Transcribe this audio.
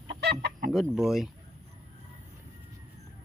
Good boy.